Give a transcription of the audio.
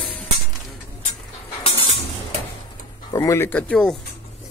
Помыли котел.